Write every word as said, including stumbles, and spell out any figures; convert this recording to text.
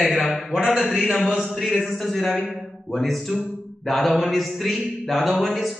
Diagram. What are the three numbers, three resistance we are having? One is two, the other one is three, the other one is